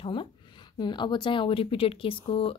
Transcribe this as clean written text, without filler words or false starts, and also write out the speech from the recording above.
ठाउँमा। अब चाहिँ अब रिपिटेड केसको।